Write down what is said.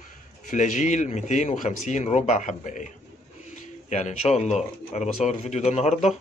فلاجيل 250 ربع حباية. يعني ان شاء الله أنا بصور الفيديو ده النهارده.